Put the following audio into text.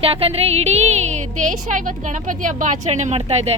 ಯಾಕಂದ್ರೆ ಇಡೀ ದೇಶ ಇವತ್ತು ಗಣಪತಿ ಹಬ್ಬ ಆಚರಣೆ ಮಾಡ್ತಾ ಇದೆ.